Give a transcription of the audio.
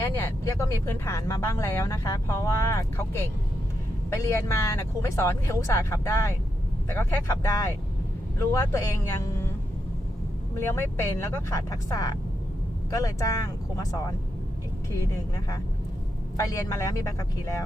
เนี่ยเรียกว่ามีพื้นฐานมาบ้างแล้วนะคะ เพราะว่าเขาเก่ง ไปเรียนมานะครูไม่สอนยังอุตส่าห์ขับได้ แต่ก็แค่ขับได้ รู้ว่าตัวเองยัง เลี้ยวไม่เป็นแล้วก็ขาดทักษะ ก็เลยจ้างครูมาสอนอีกทีหนึ่งนะคะ ไปเรียนมาแล้วมีใบขับขี่แล้ว